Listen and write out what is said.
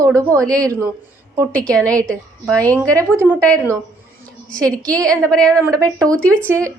തോട് പോലെയായിരുന്നു പൊട്ടിക്കാനായിട്ട്. ഭയങ്കര ബുദ്ധിമുട്ടായിരുന്നു. ശരിക്ക് എന്താ പറയുക, നമ്മുടെ വെട്ടൂത്തി വെച്ച്.